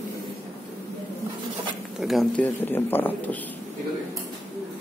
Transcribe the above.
Kita ganti jadi 400.